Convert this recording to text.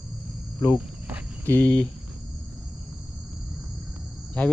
ปลูกกี่ ใช้